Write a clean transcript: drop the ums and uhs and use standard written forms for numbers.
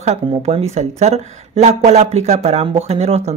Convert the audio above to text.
Como pueden visualizar, la cual aplica para ambos géneros,